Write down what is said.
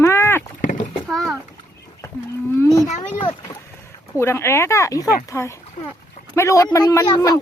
มาก พ่อ ดีนะไม่หลุด หูดังแอ๊กอะอีสกถอย ไม่รู้มัน